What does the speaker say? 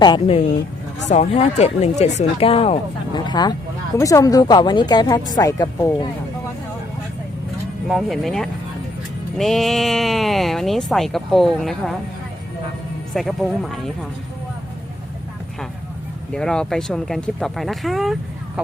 812571709 นะคะ คุณผู้ชมดูก่อนวันนี้ไกด์แพ็คใส่กระโปรงค่ะ มองเห็นไหมเนี่ย นี่วันนี้ใส่กระโปรงนะคะ ใส่กระโปรงไหมค่ะ ค่ะ เดี๋ยวเราไปชมกันคลิปต่อไปนะคะ